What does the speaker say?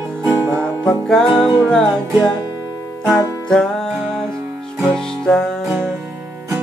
Bapa, Kau Raja atas semesta.